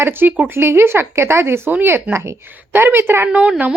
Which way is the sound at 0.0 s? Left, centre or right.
Right.